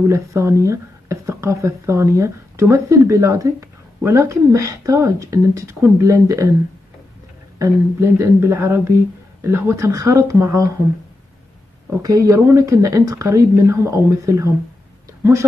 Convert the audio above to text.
الثانية، الثقافة الثانية، تمثل بلادك، ولكن محتاج أن أنت تكون blend in. And blend in بالعربي اللي هو تنخرط معاهم، okay، يرونك أن أنت قريب منهم أو مثلهم. مو.